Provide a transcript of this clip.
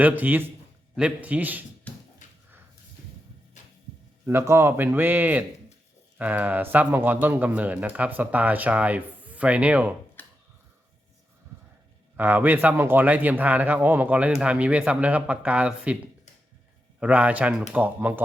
เลิฟทีสเล็บทิช แล้วก็เป็นเวท ซับมังกรต้นกำเนิดนะครับสตาร์ชายไฟเนล เวทซับมังกรไร้เทียมทานนะครับโอ้มังกรไร้เทียมทานมีเวทซับนะครับประกาศสิทธิ์ ราชันเกาะมังกร